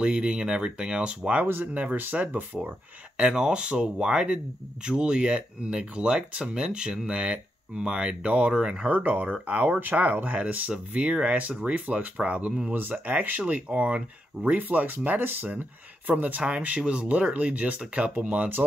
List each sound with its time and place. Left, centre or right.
0.0 s speech: centre
1.4 s speech: right
3.2 s speech: centre
8.9 s speech: right
9.8 s speech: right
12.7 s speech: right
13.0 s speech: right